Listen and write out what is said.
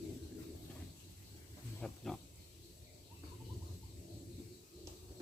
ครับพี่น้อง